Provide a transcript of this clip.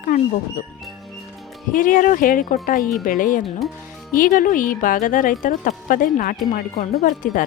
ಕಾಣಬಹುದು. ಹಿರಿಯರು ಹೇಳಿಕೊಟ್ಟ ಈ ಬೆಳೆಯನ್ನು ಈಗಲೂ ಈ ಭಾಗದ ರೈತರು ತಪ್ಪದೇ ನಾಟಿ ಮಾಡಿಕೊಂಡು ಬರ್ತಿದ್ದಾರೆ.